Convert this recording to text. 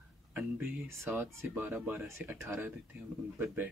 अंडे 7 से 12, 12 से 18 देते हैं और उन पर बैठ।